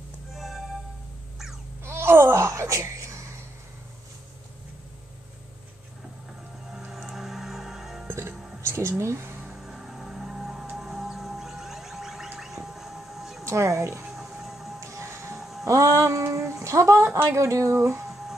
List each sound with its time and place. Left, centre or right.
0.4 s music: centre
1.9 s wail: right
3.0 s a sound: right
6.7 s music: centre
8.5 s a sound: right
9.5 s music: centre
12.4 s a sound: centre
13.5 s music: right
14.0 s music: centre
14.8 s music: right
16.3 s speech: right